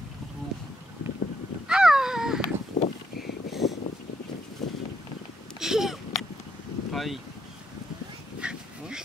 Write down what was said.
Hai.